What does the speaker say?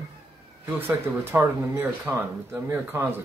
He looks like the retarded Amir Khan. Amir Khan's a